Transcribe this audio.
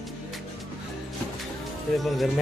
तो अपन घर में।